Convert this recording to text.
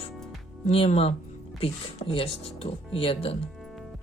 nie ma, pik jest tu jeden.